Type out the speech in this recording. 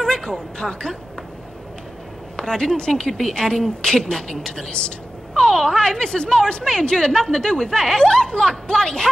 Record, Parker. But I didn't think you'd be adding kidnapping to the list. Oh, hey, Mrs. Morris, me and Jude had nothing to do with that. What? Like bloody hell.